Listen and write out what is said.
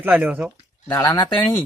કેટલા લ્યો છો? દાડાના ત્રણ.